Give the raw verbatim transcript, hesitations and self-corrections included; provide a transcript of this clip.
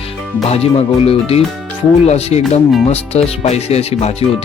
भाजी मागवली होती. फुल अशी एकदम मस्त स्पायसी अशी भाजी होती.